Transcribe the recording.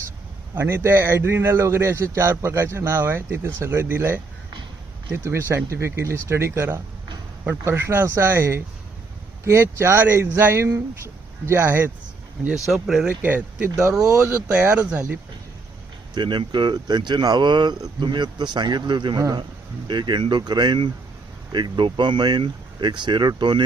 आणि ते ॲड्रिनल वगैरे असे चार प्रकारचे नाव आहे, ते ते सगळे दिलं आहे, ते तुम्ही सायंटिफिकली स्टडी करा. पण प्रश्न असा आहे की हे चार एन्झाईम जे आहेत, म्हणजे संप्रेरक आहेत, ते दररोज तयार झाली पाहिजे. ते नेमकं त्यांचे नावं तुम्ही आता सांगितले होते मला. एक एंडोक्राईन, एक डोपामाइन, एक सेरोटोनिन.